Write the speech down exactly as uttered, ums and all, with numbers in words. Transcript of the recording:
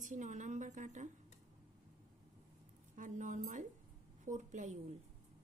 ন নাম্বার কাঁটা আর normal four ply উল।